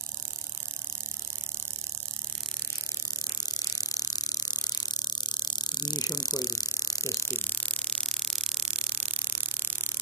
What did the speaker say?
Ignition coil testing.